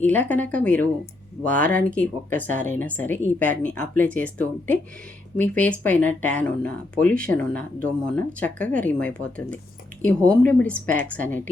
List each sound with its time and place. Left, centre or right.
0.0 s a woman's voice: centre